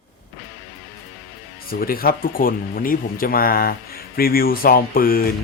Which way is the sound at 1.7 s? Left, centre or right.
Left.